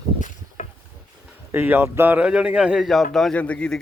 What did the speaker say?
ایہہ یاداں رہ جانیاں، ایہہ یاداں زندگی دی۔